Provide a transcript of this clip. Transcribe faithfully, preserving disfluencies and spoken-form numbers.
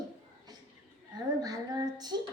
আমি ভালো আছি।